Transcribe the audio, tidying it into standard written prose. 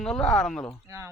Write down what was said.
600.